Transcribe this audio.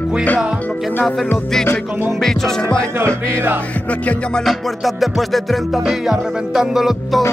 Cuida, no quien hace los dichos y como un bicho se va y te olvida. No es quien llama a las puertas después de 30 días, reventándolo todo.